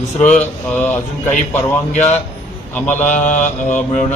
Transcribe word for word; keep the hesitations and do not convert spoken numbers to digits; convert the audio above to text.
दुसरं, अ, अजून काही परवानग्या आम्हाला अ, मिळवण्यात.